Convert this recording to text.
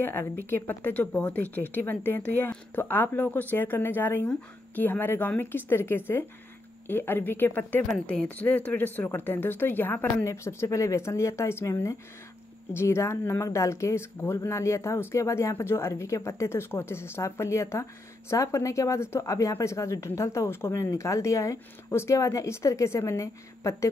अरबी के पत्ते जो बहुत ही टेस्टी बनते हैं। तो आप लोगों को शेयर करने जा रही हूँ कि हमारे गांव में किस तरीके से ये अरबी के पत्ते बनते हैं। तो चलिए दोस्तों वीडियो शुरू करते हैं। दोस्तों यहाँ पर हमने सबसे पहले बेसन लिया था, इसमें हमने जीरा नमक डाल के इसका घोल बना लिया था। उसके बाद यहाँ पर जो अरबी के पत्ते थे उसको अच्छे से साफ़ कर लिया था। साफ़ करने के बाद दोस्तों अब यहाँ पर इसका जो डंठल था उसको मैंने निकाल दिया है। उसके बाद यहाँ इस तरीके से मैंने पत्ते।